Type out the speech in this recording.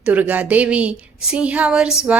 Durga Devi सिंहावर Suar.